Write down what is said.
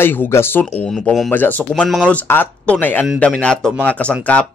Ay hugason uno pa man baja. So kuman, mga lods, ato na iandam nato mga kasangkap.